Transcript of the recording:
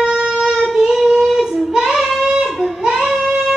Is red, red.